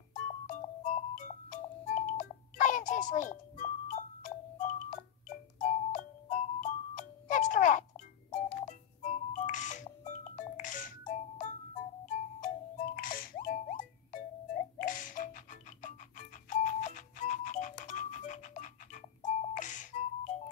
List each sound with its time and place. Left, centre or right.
0.1 s music: left
12.9 s music: left